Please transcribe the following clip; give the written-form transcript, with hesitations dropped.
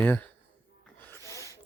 Yeah.